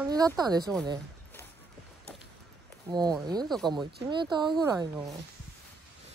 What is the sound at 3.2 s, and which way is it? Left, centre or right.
Speech, centre.